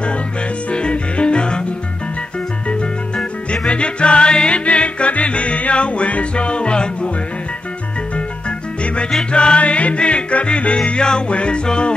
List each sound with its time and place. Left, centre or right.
0.7 s music: left
3.6 s music: left
4.6 s music: left
8.5 s music: left
9.6 s music: left